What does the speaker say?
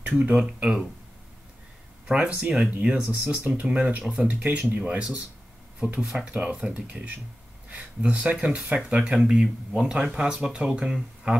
2.0. privacyIDEA is a system to manage authentication devices for two-factor authentication. The second factor can be one-time password token, hard